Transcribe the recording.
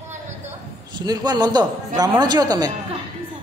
ସୁନୀଲ କୁମାର ନନ୍ଦ। ବ୍ରାହ୍ମଣ ଝିଅ ତମେ?